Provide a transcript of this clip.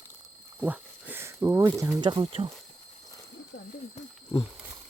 Ua, ui, cas nroj qhov choj.